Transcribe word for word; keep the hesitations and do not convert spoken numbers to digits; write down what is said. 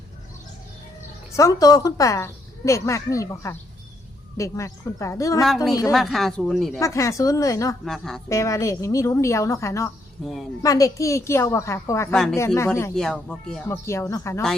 สองตัวคุณป้าเลขมากมีบ่ค่ะ เด็กมากคุณป้าหรือว่าม ากนี่ก็มากห้าศูนย์นี่แหละ มักหาศูนย์เลยเนาะ มากห้าศูนย์ แปลว่าเลขนี่มีหลุมเดียวเนาะค่ะเนาะ แม่น บ้านเด็กที่เกี่ยวบ่ค่ะเพราะว่าเขา บ้านเลขที่บ่ แล่นมาเฮือน ได้เกี่ยวบ่เกี่ยว บ่เกี่ยวเนาะค่ะเนาะ